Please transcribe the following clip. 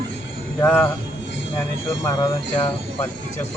या ज्ञानेश्वर महाराजांच्या पालखीच्या.